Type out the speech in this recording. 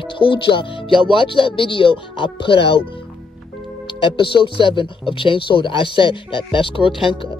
Told y'all, if y'all watch that video I put out, episode 7 of Chain Soldier, I said that best girl Tenka